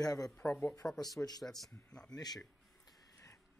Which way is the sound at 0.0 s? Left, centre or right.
Left.